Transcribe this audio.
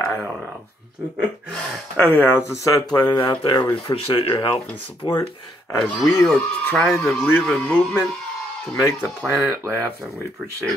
I don't know. Anyhow, it's a sad planet out there. We appreciate your help and support as we are trying to leave a movement to make the planet laugh, and we appreciate